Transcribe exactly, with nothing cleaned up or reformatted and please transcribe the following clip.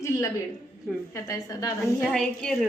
जिल्हा बीड. हम्म. ह्यात आहे दादा. आणि हे आहे केरळ.